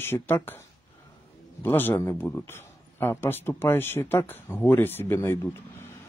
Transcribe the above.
Так блаженны будут, а поступающие так горе себе найдут.